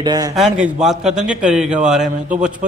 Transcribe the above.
हैं। And guys बात करते हैं इनके करियर के बारे में, तो बचपन।